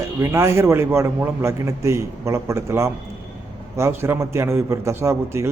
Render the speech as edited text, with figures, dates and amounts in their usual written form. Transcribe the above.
விநாயகர் வழிபாடு மூலம் லக்னத்தை பலப்படுத்தலாம். அதாவது சிரமத்தை அனுபவிப்பவர் தசாபுத்திகள்.